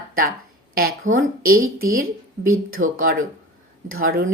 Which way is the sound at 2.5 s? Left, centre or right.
Right.